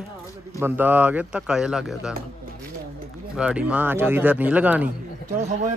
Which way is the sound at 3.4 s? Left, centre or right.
Centre.